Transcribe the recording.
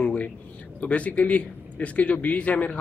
हुए। तो बेसिकली इसके जो बीज है मेरे।